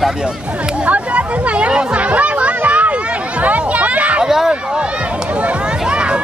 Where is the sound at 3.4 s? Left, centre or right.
Right.